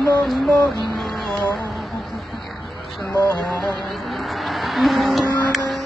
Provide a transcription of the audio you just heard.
More, more, more, more.